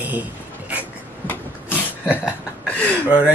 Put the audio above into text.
Bro,